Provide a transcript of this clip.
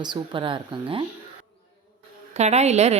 சூப்பராக இருக்குங்க. கடாயில்.